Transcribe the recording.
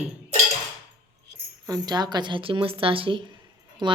आमच्या आकाशाची मस्त अशी.